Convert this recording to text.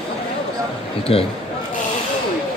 Okay.